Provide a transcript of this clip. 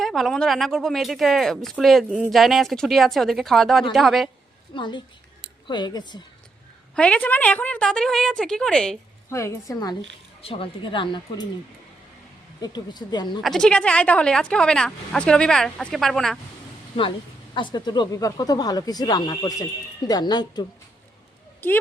ভালো মন্দ রান্না করবো, মেয়েদেরকে স্কুলে যায় নাই, আজকে ছুটি আছে, ওদেরকে খাওয়া দাওয়া দিতে হবে। মালিক, হয়ে গেছে। হয়ে গেছে মানে? এখনই তাড়াতাড়ি হয়ে গেছে কি করে? হয়ে গেছে মালিক, সকাল থেকে রান্না করিনি, একটু কিছু দেন না। আচ্ছা ঠিক আছে, আয় তাহলে। আজকে হবে না, আজকে রবিবার, আজকে পারবো না। মালিক, আজকে তো রবিবার, কত ভালো কিছু রান্না করছেন, দেন না একটু। কি?